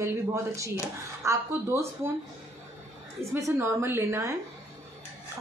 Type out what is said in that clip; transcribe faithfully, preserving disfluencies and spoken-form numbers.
भी बहुत अच्छी है। आपको दो स्पून इसमें से नॉर्मल लेना है।